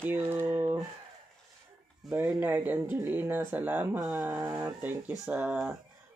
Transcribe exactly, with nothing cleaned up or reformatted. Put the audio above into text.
You. Bernard Angelina, salamat. Thank you sa